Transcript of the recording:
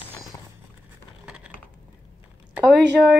Gojo.